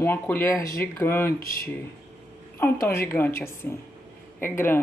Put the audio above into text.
Uma colher gigante, não tão gigante assim, é grande.